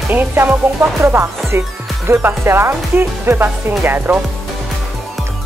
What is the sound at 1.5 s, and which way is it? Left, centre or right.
Speech, right.